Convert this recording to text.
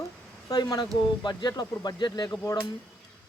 So అవి మనకు బడ్జెట్లో అప్పుడు బడ్జెట్ లేకపోవడం.